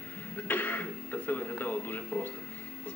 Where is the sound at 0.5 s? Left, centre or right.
Left.